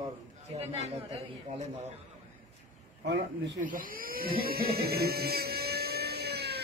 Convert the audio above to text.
निस्किन्छ।